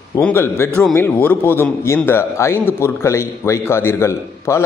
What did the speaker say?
உங்கள் பெட்ரூமில் ஒருபோதும் இந்த 5 பொருட்களை வைக்காதீர்கள். பல